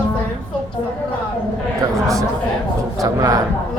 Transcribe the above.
เกษมสุขสำราญ สุขสำราญ